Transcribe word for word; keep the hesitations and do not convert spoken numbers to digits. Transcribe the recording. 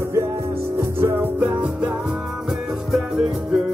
Wiesz, że upadamy wtedy, gdy.